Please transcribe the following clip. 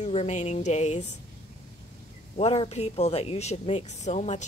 Remaining days. What are people that you should make so much